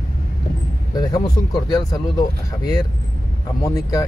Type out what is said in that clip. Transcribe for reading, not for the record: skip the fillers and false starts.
Le dejamos un cordial saludo a Javier, a Mónica